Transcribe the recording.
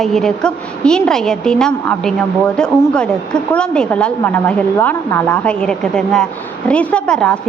இருக்கும். இன்றைய தினம் அப்படிங்கும்போது உங்களுக்கு குழந்தைகளால் மனமகிழ்வான நாளாக இருக்குதுங்க. ரிஷப ராசி.